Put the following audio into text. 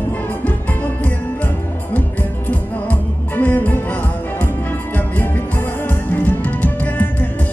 ก็เปลี่ยนรักมันเปลี่ยนชุดนอนไม่รู้ว่า จะมีผิดอะไร แก้แค้น